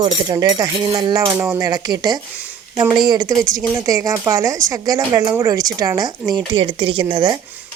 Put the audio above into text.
കൊടുത്തിട്ടുണ്ട് കേട്ടോ. ഇനി നല്ലവണ്ണം ഒന്ന് ഇളക്കിയിട്ട് നമ്മൾ ഈ എടുത്ത് വെച്ചിരിക്കുന്ന തേങ്ങാപ്പാൽ ശകലം വെള്ളം കൂടെ ഒഴിച്ചിട്ടാണ് നീട്ടിയെടുത്തിരിക്കുന്നത്.